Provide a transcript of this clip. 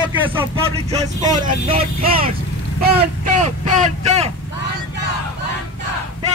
Workers of public transport and not cars. Bantah, bantah! Bantah, bantah!